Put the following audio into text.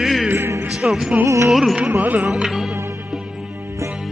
Tambur manam.